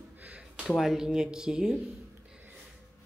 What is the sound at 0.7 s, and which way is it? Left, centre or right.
Speech, centre.